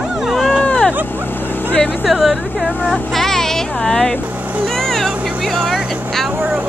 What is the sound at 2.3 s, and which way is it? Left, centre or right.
Speech, centre.